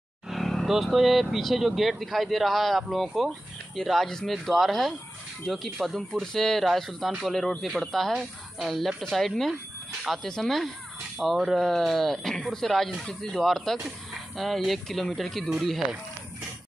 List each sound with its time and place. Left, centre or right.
0.3 s vehicle: centre
0.9 s speech: centre
10.2 s speech: centre
11.2 s speech: centre
11.5 s speech: centre
13.0 s speech: centre
13.4 s speech: centre